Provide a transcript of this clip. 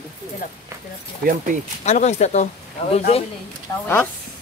Kuyampi. Ano kang isda to? Gold eh? Ha?